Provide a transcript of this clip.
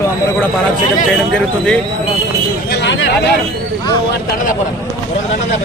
అందరూ కూడా పాలాభిషేకం చేయడం జరుగుతుంది.